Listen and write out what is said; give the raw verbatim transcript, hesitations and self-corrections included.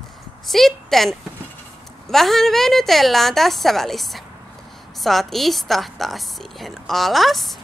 Sitten vähän venytellään tässä välissä. Saat istahtaa siihen alas.